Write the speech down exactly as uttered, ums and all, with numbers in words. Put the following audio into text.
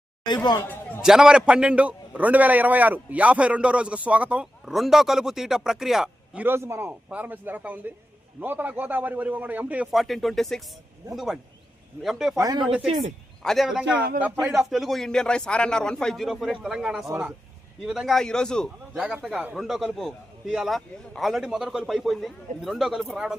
జనవరి పన్నెండు రెండు వేల ఇరవై ఆరు యాభై రెండో రోజుకు స్వాగతం. రెండో కలుపు తీట ప్రక్రియ ఈ రోజు మనం ప్రారంభించడం జరుగుతా ఉంది. నూతన గోదావరి వరి వంగడం empty fourteen twenty six ముందుకు పండి. Empty fourteen twenty six, అదే విధంగా the pride of Telugu Indian rice R N R one five zero four eight Telangana Sona. ఈ విధంగా ఈ రోజు జాగ్రత్తగా రెండో కలుపు తీయాలా. ఆల్రెడీ మొదటి కలుపు అయిపోయింది, ఇది రెండో కలుపు రావడం.